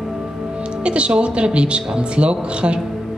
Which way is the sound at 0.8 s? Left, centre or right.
Right.